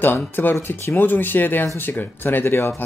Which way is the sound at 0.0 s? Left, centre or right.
Left.